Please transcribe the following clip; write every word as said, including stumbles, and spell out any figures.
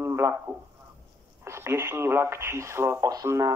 Vlaku. Spěšný vlak číslo osmnáct.